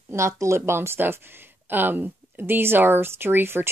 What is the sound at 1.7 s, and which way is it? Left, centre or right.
Speech, right.